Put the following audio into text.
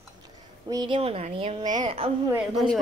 Video बनानी है मैं अब, मेरे को नहीं।